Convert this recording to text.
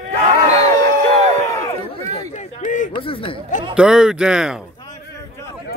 What's his name? Third down.